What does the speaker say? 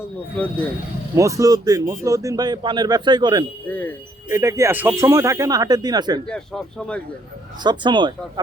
মসলুদ্দিন। মোসলুদ্দিন ভাই পানের ব্যবসায়ী করেন? এটা কি সব সময় থাকে না হাটের দিন আসেন? সব সময়। সব সময়।